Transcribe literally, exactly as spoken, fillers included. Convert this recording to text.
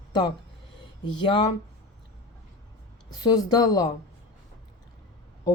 Так, я создала.